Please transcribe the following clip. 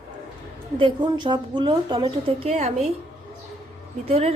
দেখুন, সবগুলো টমেটো থেকে আমি ভিতরের